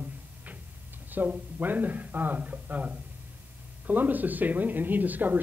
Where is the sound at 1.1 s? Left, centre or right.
Right.